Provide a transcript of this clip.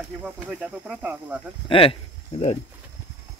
Aqui eu vou aproveitar para plantar lá, sabe? É, verdade.